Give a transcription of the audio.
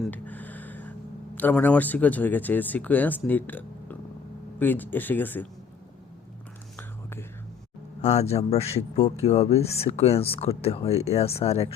তার মানে আমার সিকোয়েন্স হয়ে গেছে, sequence NEET page এসে গেছে। ওকে, আজ আমরা শিখব কিভাবে সিকোয়েন্স করতে হয় SR।